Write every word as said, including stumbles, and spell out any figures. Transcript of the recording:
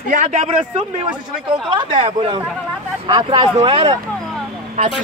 E a Débora sumiu, a gente não encontrou a Débora. Atrás não era?